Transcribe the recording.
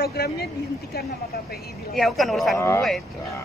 Programnya dihentikan sama KPI. Ya bukan urusan gue itu.